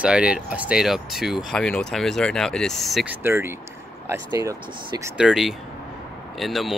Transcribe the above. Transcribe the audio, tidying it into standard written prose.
Excited. I stayed up to, I don't even know what time it is right now. It is 6:30. I stayed up to 6:30 in the morning.